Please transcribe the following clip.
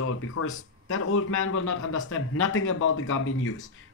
Because that old man will not understand nothing about the Gambian news.